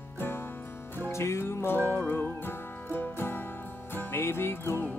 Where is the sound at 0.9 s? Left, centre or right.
Left.